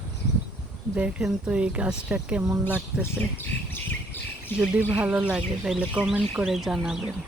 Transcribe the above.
দেখেন তো এই গাছটা কেমন লাগতেছে। যদি ভালো লাগে তাহলে কমেন্ট করে জানাবেন।